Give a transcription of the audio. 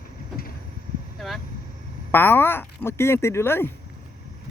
ใช่ไหม เปล่าอะเมื่อกี้ยังติดอยู่เลย